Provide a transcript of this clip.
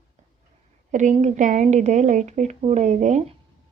Ring grand ಇದೆ, light weight ಕೂಡ ಇದೆ.